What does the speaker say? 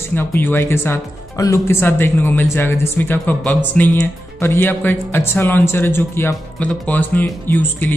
आपको यूआई के साथ और लुक के साथ देखने को मिल जाएगा, जिसमें कि आपका बग्स नहीं है। और ये आपका एक अच्छा लॉन्चर है जो कि आप मतलब पर्सनल यूज़ के लिए।